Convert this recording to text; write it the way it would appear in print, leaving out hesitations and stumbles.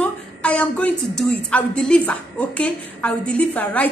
I am going to do it. I will deliver, okay? I will deliver right.